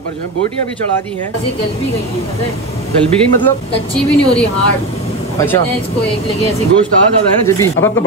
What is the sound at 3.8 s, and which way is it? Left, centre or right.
Speech, centre.